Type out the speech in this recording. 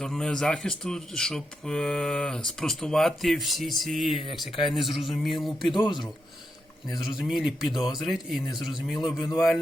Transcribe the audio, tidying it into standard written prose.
Сторони захисту, щоб спростувати всі ці, як се каже, незрозумілу підозру, незрозумілі підозри і незрозуміле обвинувальне.